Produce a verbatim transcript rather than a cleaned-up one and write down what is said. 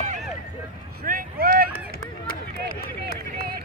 Shrink, wait.